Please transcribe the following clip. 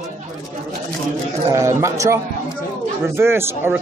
Matra. Reverse.